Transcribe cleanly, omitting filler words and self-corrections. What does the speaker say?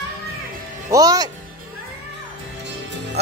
What?